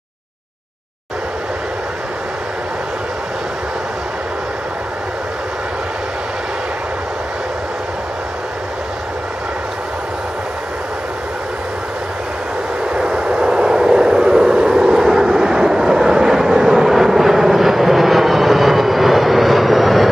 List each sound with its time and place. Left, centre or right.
12.9 s vehicle: centre
14.8 s vehicle: centre